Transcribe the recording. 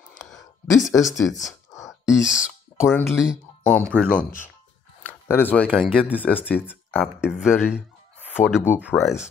This estate is currently on pre-launch. That is why you can get this estate at a very affordable price.